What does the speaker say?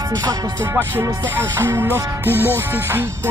Sensatos, so watch no sean culos, humo psíquico.